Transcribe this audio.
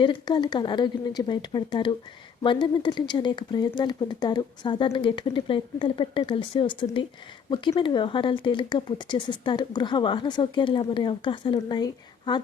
దీర్ఘకాలిక అనారోగ్యం నుంచి బయటపడతారు. బంధుమిత్రుల నుంచి అనేక ప్రయోజనాలు పొందుతారు. సాధారణంగా ఎటువంటి ప్రయత్నం తలపెట్టినా కలిసి వస్తుంది. ముఖ్యమైన వ్యవహారాలు తేలిగ్గా పూర్తి చేసేస్తారు. గృహ వాహన సౌకర్యాలు అమరే అవకాశాలు ఉన్నాయి.